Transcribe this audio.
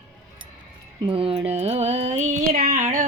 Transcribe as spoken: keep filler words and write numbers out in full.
म्हणवई राळ.